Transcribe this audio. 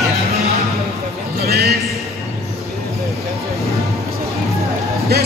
Otra vez.